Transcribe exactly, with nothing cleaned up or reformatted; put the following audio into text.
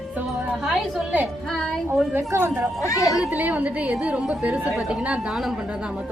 So hi சொல்லு. Hi. அவங்களுக்கு வெக்கம் வந்துடும். ஓகே. உலகத்திலேயே வந்துட்டு எது ரொம்ப பெருசு பார்த்தீங்கன்னா தானம் பண்றதுதான்.